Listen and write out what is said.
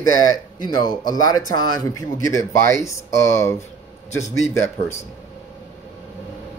That, you know, a lot of times when people give advice of just leave that person.